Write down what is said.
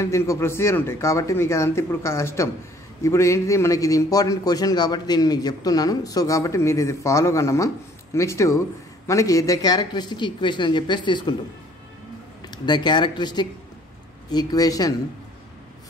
దీనికి ఒక ప్రొసీజర్ ఉంటాయి కాబట్టి మీకు అదంతా ఇప్పుడు కష్టం. ఇప్పుడు ఏంటిది మనకి ఇది ఇంపార్టెంట్ క్వశ్చన్ కాబట్టి దీన్ని మీకు చెప్తున్నాను. సో కాబట్టి మీరు ఇది ఫాలో కండమ్మా. నెక్స్ట్ మనకి the characteristic equation అని చెప్పేసి తీసుకుంటాం. The characteristic equation.